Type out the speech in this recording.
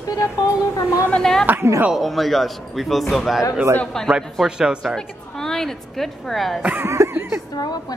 Spit up all over Mama Nap. I know, oh my gosh, we feel so bad. We're like, so funny. Right before show starts. Like, it's fine, it's good for us. You just throw up when